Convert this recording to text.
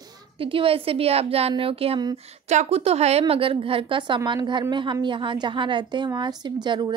क्योंकि वैसे भी आप जान रहे हो कि हम चाकू तो है मगर घर का सामान घर में हम यहाँ जहाँ रहते हैं वहाँ सिर्फ ज़रूरत।